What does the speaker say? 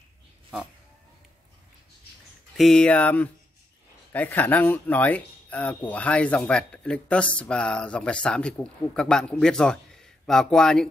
Đó. Thì cái khả năng nói của hai dòng vẹt Eclectus và dòng vẹt xám thì các bạn cũng biết rồi. Và qua những